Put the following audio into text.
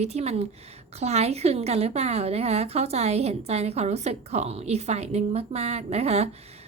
ที่มันคล้ายคลึงกันหรือเปล่านะคะ เข้าใจเห็นใจในความรู้สึกของอีกฝ่ายหนึ่งมาก ๆนะคะ